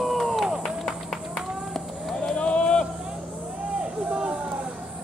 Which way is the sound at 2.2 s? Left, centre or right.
Left.